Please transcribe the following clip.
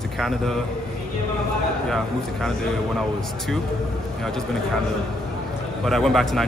To Canada. Yeah, I moved to Canada when I was 2. Yeah, I've just been in Canada. But I went back to Nigeria.